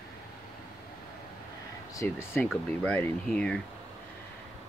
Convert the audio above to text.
See, the sink will be right in here.